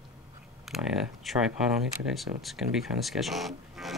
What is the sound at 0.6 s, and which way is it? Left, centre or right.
Speech, centre.